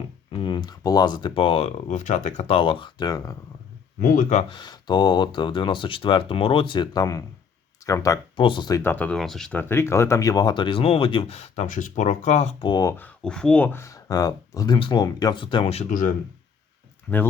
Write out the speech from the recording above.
Полазити, вивчати каталог Мулика, то от в 94-му році там, скажімо так, просто стоїть дата 94 рік, але там є багато різновидів, там щось по роках, по УФО. Одним словом, я в цю тему ще дуже не.